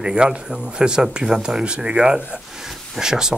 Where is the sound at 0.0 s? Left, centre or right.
Centre.